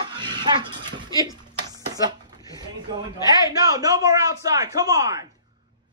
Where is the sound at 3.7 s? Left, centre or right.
Centre.